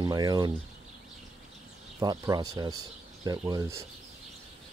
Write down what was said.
My own thought process that was.